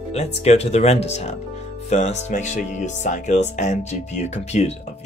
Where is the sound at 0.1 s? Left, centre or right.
Left.